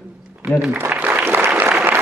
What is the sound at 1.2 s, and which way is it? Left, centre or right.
Applause, right.